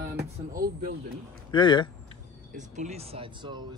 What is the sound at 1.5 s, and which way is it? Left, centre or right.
Speech, centre.